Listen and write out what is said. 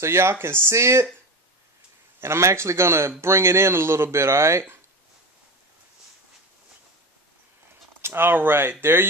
So y'all can see it. And I'm actually going to bring it in a little bit, all right? All right, there